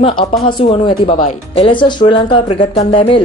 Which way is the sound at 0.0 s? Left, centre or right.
Centre.